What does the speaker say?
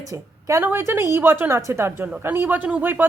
কেন হয়েছে না ই বচন আছে তার জন্য, কারণ ই বচন উভয় পদ।